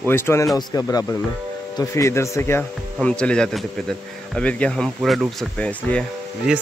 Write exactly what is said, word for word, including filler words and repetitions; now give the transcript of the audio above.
वो स्टोन है ना उसके बराबर में, तो फिर इधर से क्या हम चले जाते थे पैदल। अभी क्या हम पूरा डूब सकते हैं, इसलिए रिस्क।